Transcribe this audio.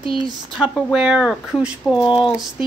These Tupperware or Koosh balls,